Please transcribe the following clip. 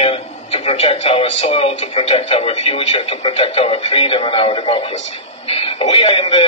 To protect our soil, to protect our future, to protect our freedom and our democracy. We are in the